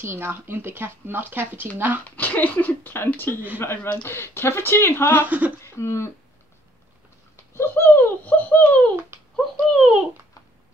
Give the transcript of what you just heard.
Tina, inte not cafetina. Cantina, men cafetina! Mm. Hoho, hoho, hoho.